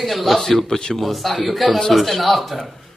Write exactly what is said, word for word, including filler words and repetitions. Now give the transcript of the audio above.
Спросил, почему ты танцуешь.